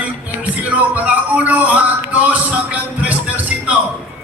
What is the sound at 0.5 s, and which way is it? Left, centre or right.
Music, centre.